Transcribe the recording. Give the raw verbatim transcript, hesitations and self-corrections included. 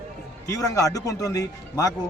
తీవ్రంగా అడ్డుకుంటుంది. మాకు.